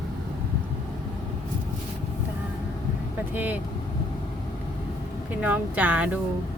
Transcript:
ตายประเทศ พี่น้องจ๋าดู